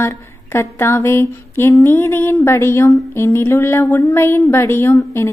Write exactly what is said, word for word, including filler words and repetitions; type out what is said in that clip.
கர்த்தாவே, என் நீதியின்படியும் என்னிலுள்ள உண்மையின்படியும் எனக்கு.